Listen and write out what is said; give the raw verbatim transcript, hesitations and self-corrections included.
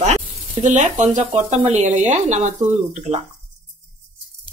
இதுல கொஞ்சம் கொத்தமல்லி இலைய நம்ம தூவி விட்டுக்கலாம்.